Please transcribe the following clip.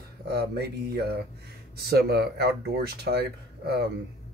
Maybe some outdoors type.